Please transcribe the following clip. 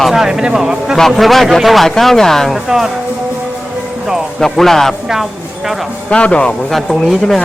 ใช่ไม่ได้บอกว่า บอกแค่ว่าเดี๋ยวถวาย9อย่าง แล้วก็ ดอก ดอกกุหลาบ เก้าดอก 9ดอกเหมือนกันตรงนี้ใช่ไหม